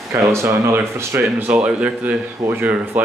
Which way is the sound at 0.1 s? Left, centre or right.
Right.